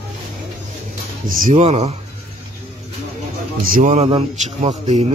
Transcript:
Zivana. Zivana'dan çıkmak deyimi.